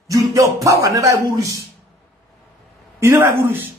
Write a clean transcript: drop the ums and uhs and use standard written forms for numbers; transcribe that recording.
Your power never even reach. You never even reach.